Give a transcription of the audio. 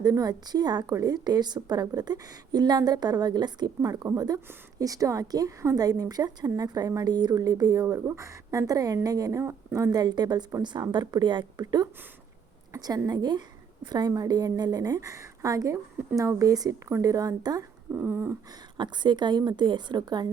ಅದನ್ನು ಹಚ್ಚಿ ಹಾಕ್ಕೊಳ್ಳಿ, ಟೇಸ್ಟ್ ಸೂಪರಾಗಿ ಬರುತ್ತೆ. ಇಲ್ಲಾಂದರೆ ಪರವಾಗಿಲ್ಲ, ಸ್ಕಿಪ್ ಮಾಡ್ಕೊಬೋದು. ಇಷ್ಟು ಹಾಕಿ ಒಂದು 5 ನಿಮಿಷ ಚೆನ್ನಾಗಿ ಫ್ರೈ ಮಾಡಿ ಈರುಳ್ಳಿ ಬೇಯೋವರೆಗೂ. ನಂತರ ಎಣ್ಣೆಗೇನೆ ಒಂದು 2 ಟೇಬಲ್ ಸ್ಪೂನ್ ಸಾಂಬಾರು ಪುಡಿ ಹಾಕ್ಬಿಟ್ಟು ಚೆನ್ನಾಗಿ ಫ್ರೈ ಮಾಡಿ ಎಣ್ಣೆಲೇ. ಹಾಗೆ ನಾವು ಬೇಯಿಸಿಟ್ಕೊಂಡಿರೋ ಅಂಥ ಅಗಸೆಕಾಯಿ ಮತ್ತು ಹೆಸ್ರು ಕಾಳನ್ನ.